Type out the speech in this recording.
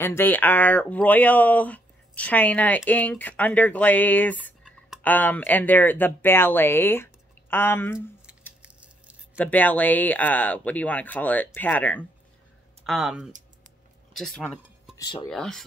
And they are Royal China Ink Underglaze. And they're the ballet, what do you want to call it? Pattern. Just want to show you.